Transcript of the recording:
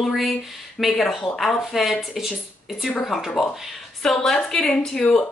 Jewelry, make it a whole outfit. It's super comfortable. So let's get into